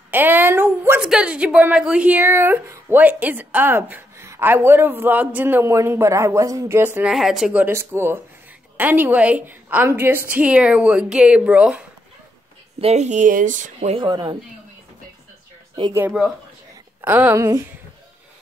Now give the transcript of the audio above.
And what's good? It's your boy Michael here. What is up? I would have vlogged in the morning, but I wasn't dressed and I had to go to school. Anyway, I'm just here with Gabriel. There he is. Wait, hold on. Hey, Gabriel.